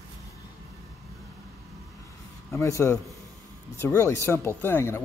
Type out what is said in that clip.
I mean, it's a really simple thing, and it